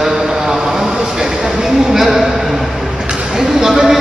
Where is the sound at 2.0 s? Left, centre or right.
Centre.